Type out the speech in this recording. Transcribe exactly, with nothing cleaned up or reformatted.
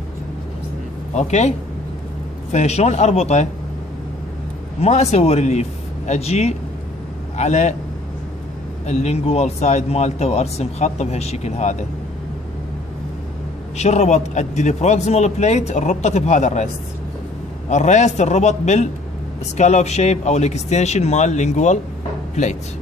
Okay، فشلون اربطه؟ ما أسوي relief، اجي على ال lingual side مالته وارسم خط بهالشكل هذا. شو الربط؟ عندي ال proximal plate ربطت بهذا ال rest، ال rest الربط بال scallop shape أو ال extension مال lingual plate.